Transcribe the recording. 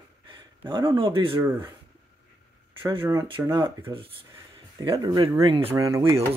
Now, I don't know if these are treasure hunts or not, because they got the red rings around the wheels.